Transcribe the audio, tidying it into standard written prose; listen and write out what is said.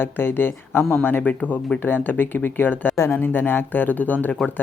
ಆಗ್ತಾ ಇದೆ, ಅಮ್ಮ ಮನೆ ಬಿಟ್ಟು ಹೋಗ್ಬಿಟ್ರೆ ಅಂತ ಬಿಕ್ಕಿ ಬಿಕ್ಕಿ ಹೇಳ್ತಾ, ನನ್ನಿಂದಾನೇ ಆಗ್ತಾ ಇರೋದು, ತೊಂದರೆ ಕೊಡ್ತಾ.